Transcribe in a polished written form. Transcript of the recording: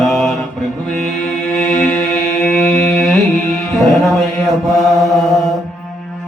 ప్రభువే. శరణమయ్యప్ప.